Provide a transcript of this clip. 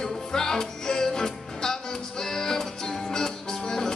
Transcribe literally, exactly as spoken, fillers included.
Froggy yellow. I look swell, but you look sweller.